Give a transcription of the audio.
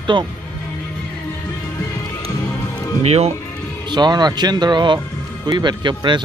Io sono al centro qui perché ho preso.